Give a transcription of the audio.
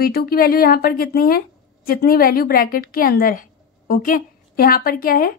V2 की value यहाँ पर कितनी है, जितनी वैल्यू ब्रैकेट के अंदर है। ओके, यहाँ पर क्या है?